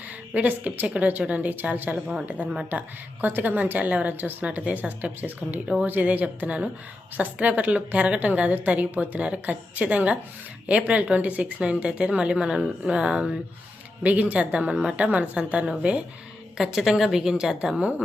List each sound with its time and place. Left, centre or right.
0.3 s a woman's voice: right
14.0 s a woman's voice: right
16.6 s a woman's voice: centre